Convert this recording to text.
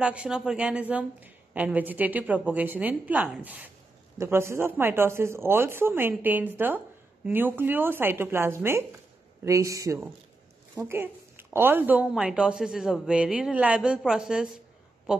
Reproduction of organism and vegetative propagation in plants. The process of mitosis also maintains the nucleocytoplasmic ratio. Okay. Although mitosis is a very reliable process for